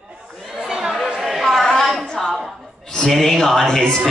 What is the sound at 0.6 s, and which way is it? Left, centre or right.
Chatter, centre.